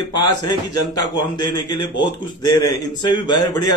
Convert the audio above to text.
पास हैं कि जनता को हम देने के लिए बहुत कुछ दे रहे हैं। इनसे भी बढ़िया।